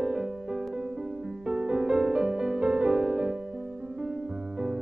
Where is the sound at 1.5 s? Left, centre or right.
Right.